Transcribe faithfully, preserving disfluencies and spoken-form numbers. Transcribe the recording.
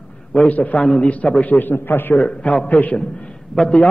Ways of finding these subluxations plus your palpation. But the